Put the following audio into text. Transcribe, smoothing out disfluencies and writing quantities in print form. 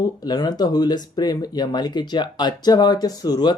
लग्न तर होईलच प्रेम या मालिकेच्या आजच्या भागाच्या सुरुवात.